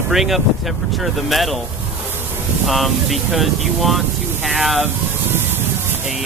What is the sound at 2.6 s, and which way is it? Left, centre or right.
Speech, centre.